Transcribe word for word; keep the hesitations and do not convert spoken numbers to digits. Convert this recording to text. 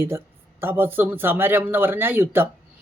തപസ്സും സമരം എന്ന് പറഞ്ഞാൽ യുദ്ധം.